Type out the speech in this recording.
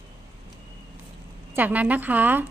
จากนั้นนะคะ